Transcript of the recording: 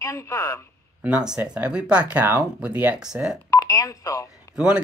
Confirm. And that's it. So if we back out with the exit, Cancel. If we want to